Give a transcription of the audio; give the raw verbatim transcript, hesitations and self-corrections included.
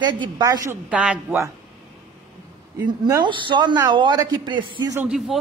Até debaixo d'água. E não só na hora que precisam de você.